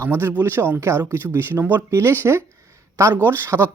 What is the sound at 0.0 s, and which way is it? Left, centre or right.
Speech, right.